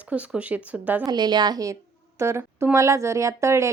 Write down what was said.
खुसखुशीत सुद्धा झालेल्या आहेत. तर तुम्हाला जर या तळलेल्या